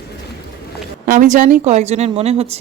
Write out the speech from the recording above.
আমি জানি কয়েকজনের মনে হচ্ছে।